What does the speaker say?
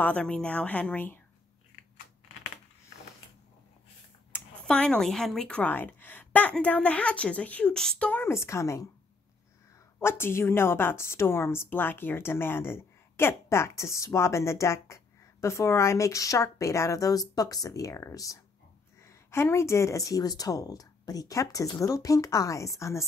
Bother me now, Henry. Finally, Henry cried, "Batten down the hatches, a huge storm is coming." "What do you know about storms?" Blackear demanded. "Get back to swabbing the deck before I make shark bait out of those books of yours." Henry did as he was told, but he kept his little pink eyes on the